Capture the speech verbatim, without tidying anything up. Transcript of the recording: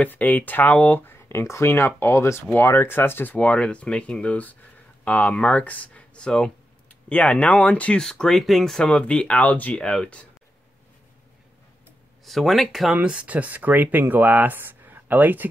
With a towel and clean up all this water, because that's just water that's making those uh, marks. So yeah, now on to scraping some of the algae out. So when it comes to scraping glass, I like to